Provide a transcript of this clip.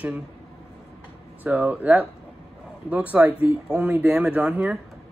So that looks like the only damage on here.